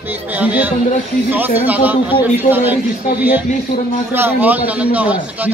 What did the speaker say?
इसमें हमें 15 CB 7424 eco गाड़ी जिसका भी है, प्लीज तुरंत वहाँ से हटाएं, नो पार्किंग में खड़ा है।